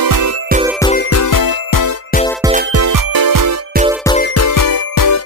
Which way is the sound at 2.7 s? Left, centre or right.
Right.